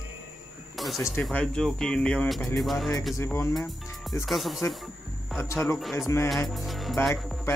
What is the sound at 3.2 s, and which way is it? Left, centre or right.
Speech, left.